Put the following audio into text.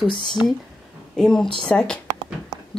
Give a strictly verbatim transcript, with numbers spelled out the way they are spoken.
Aussi. Et mon petit sac.